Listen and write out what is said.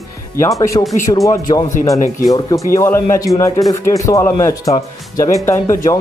यहाँ पे शो की शुरुआत जॉन सीना ने की और क्योंकि ये वाला match United states वाला मैच था, जब एक टाइम पे जॉन